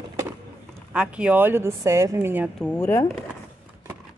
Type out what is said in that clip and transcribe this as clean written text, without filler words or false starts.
Aqui óleo do Serve miniatura.